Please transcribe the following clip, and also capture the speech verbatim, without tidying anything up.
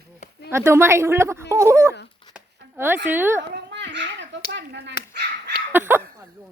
เอาตัวใหม่พุ่นละโอ้โห เออซื้อ เอาลงมาเนี่ยน่ะตัวฟันนั่นน่ะ